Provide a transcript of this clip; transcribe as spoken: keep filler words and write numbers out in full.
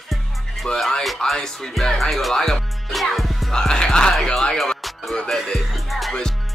But I ain't, I ain't sweet back. I ain't gonna lie, I got my I, I ain't gonna lie, I got my that day. But.